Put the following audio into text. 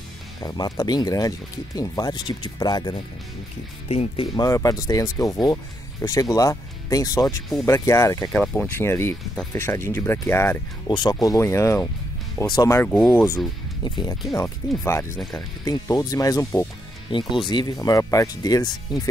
Cara, o mato tá bem grande. Aqui tem vários tipos de praga, né, cara? Aqui tem a maior parte dos terrenos que eu vou, eu chego lá, tem só tipo braquiária, que é aquela pontinha ali, que tá fechadinho de braquiária, ou só colonhão, ou só margoso. Enfim, aqui não, aqui tem vários, né, cara? Aqui tem todos e mais um pouco. Inclusive, a maior parte deles,